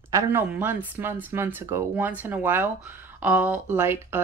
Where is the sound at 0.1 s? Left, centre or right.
Centre.